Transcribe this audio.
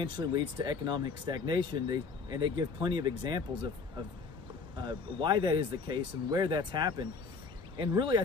Eventually leads to economic stagnation. They give plenty of examples of why that is the case and where that's happened. And really, I